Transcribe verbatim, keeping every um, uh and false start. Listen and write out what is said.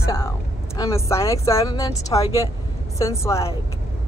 So I'm excited because I haven't been to Target since like